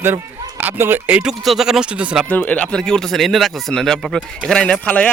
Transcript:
আপনার এইটুকু তো জায়গা নষ্ট হতেছেন, আপনারা কি করতেছেন? এনে রাখতেছেন না, আপনার এখানে এনে ফালাইয়া।